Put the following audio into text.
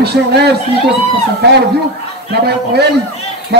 Bichão Leves, que me trouxe aqui para São Paulo, viu? Trabalhei com ele.